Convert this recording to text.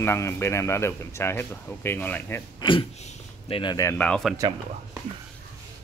Năng bên em đã đều kiểm tra hết rồi, ok, ngon lành hết. Đây là đèn báo phần trăm của.